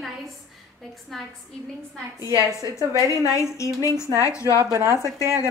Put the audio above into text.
Nice, like snacks, evening snacks. Yes, it's a very nice evening snacks जो आप बना सकते हैं। अगर